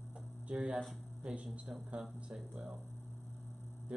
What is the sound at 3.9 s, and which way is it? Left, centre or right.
Mantra, right.